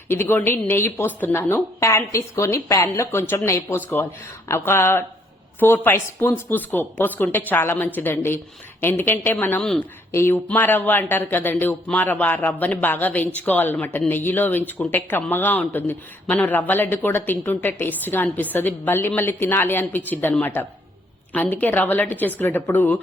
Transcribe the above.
ఇదిగోండి నెయ్యి పోస్తున్నాను. ప్యాన్ తీసుకొని ప్యాన్లో కొంచెం నెయ్యి పోసుకోవాలి. ఒక 4-5 స్పూన్స్ పోసుకుంటే చాలా మంచిదండి. ఎందుకంటే మనం ఈ ఉప్మా రవ్వ అంటారు కదండి, ఉప్మా రవ్వ, ఆ రవ్వని బాగా వేయించుకోవాలన్నమాట. నెయ్యిలో వేయించుకుంటే కమ్మగా ఉంటుంది. మనం రవ్వ లడ్డు కూడా తింటుంటే టేస్ట్గా అనిపిస్తుంది, మళ్ళీ మళ్ళీ తినాలి అనిపించిద్ది అనమాట. అందుకే రవ్వ లడ్డు చేసుకునేటప్పుడు.